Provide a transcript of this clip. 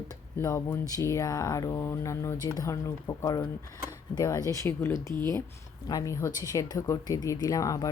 লবণ, জিরা আরও অন্যান্য যে ধরনের উপকরণ দেওয়া যায় সেগুলো দিয়ে আমি হচ্ছে সেদ্ধ করতে দিয়ে দিলাম। আবার।